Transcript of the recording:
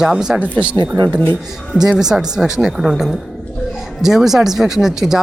Job satisfaction ఎక్కడ ఉంటుంది? జేబు సాటిస్ఫాక్షన్ ఎక్కడ ఉంటుంది? జేబు సాటిస్ఫాక్షన్ వచ్చి జాబ్.